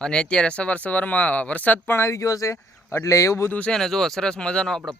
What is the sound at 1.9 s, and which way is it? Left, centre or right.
Speech, left.